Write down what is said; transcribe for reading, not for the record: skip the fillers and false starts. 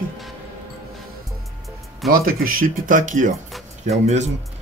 Nota que o chip está aqui, ó, que é o mesmo.